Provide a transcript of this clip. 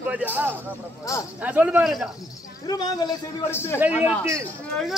சொல்லு மகாராஜா. திருமாங்கல்ய செய்தி வருத்து.